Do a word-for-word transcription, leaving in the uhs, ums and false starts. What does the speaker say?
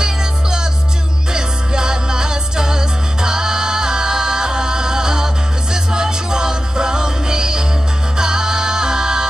Venus loves to misguide my stars. Ah, is this what you want from me? Ah.